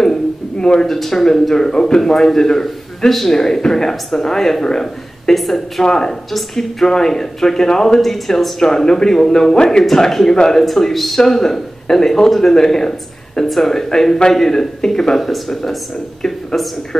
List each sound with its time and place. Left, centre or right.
0.0 s speech: centre